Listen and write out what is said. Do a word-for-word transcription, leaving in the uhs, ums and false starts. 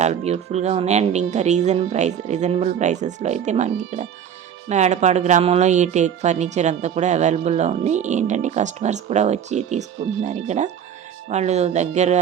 చాలా బ్యూటిఫుల్గా ఉన్నాయి. అండ్ ఇంకా reason price reasonable ప్రైసెస్లో అయితే మనకి ఇక్కడ మేడపాడు గ్రామంలో ఈ టేక్ ఫర్నిచర్ అంతా కూడా అవైలబుల్లో ఉంది. ఏంటంటే కస్టమర్స్ కూడా వచ్చి తీసుకుంటున్నారు ఇక్కడ. వాళ్ళు దగ్గర.